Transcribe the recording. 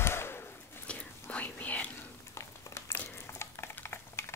Muy bien.